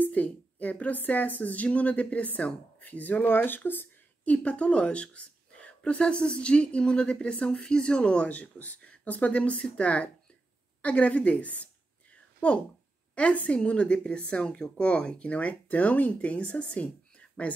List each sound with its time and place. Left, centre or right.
0.0 s a woman's voice: left
3.3 s speech: left
4.3 s a woman's voice: left
13.1 s a woman's voice: left
15.2 s a woman's voice: left